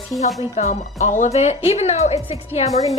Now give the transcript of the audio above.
He helped me film all of it. Even though it's 6 p.m., we're gonna